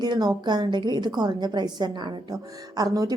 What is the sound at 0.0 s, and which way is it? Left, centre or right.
A woman's voice, right.